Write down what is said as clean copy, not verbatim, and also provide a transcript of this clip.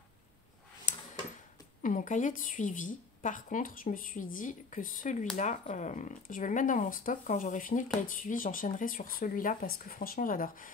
Mon cahier de suivi, par contre, je me suis dit que celui-là, je vais le mettre dans mon stock. Quand j'aurai fini le cahier de suivi, j'enchaînerai sur celui-là parce que franchement, j'adore.